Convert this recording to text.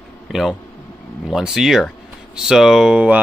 You know, once a year. So.